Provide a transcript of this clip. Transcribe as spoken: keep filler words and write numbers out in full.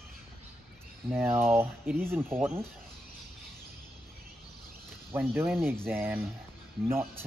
Now, it is important when doing the exam not to